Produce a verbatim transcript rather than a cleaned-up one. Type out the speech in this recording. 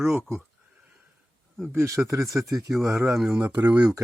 Року. Ну, більше тридцяти кілограмів на прививках.